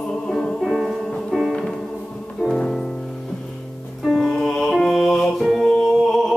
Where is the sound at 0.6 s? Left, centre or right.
Centre.